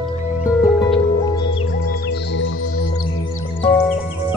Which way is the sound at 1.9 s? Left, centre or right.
Left.